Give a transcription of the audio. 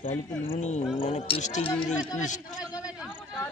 ଚାଲି ପାରିବୁନି, ନହେଲେ ପିଷ୍ଟ ହେଇଯିବି ରେ, ପିଷ୍ଟ।